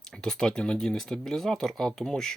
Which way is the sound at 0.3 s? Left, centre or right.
Centre.